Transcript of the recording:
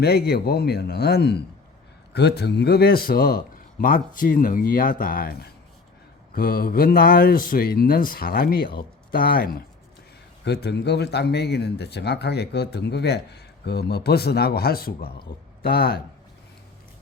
매겨 보면은 그 등급에서 막지능이하다. 그 어긋날 수 있는 사람이 없다. 그 등급을 딱 매기는데 정확하게 그 등급에 그 뭐 벗어나고 할 수가 없다.